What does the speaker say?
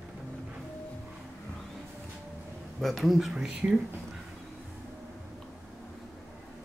Bathroom is right here.